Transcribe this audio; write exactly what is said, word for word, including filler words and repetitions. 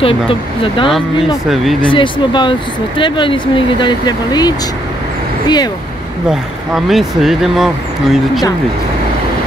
To je to za danas bilo. Se vidimo. Sve smo obavili što smo trebali, nismo nigdje dalje trebali ići. I evo. Da, a mi se vidimo u idućem videu.